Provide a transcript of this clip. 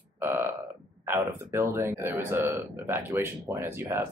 out of the building. There was a evacuation point, as you have.